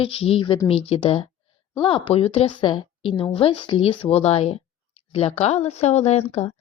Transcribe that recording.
Їй ведмідь іде, лапою трясе і на увесь ліс волає. Злякалася Оленка.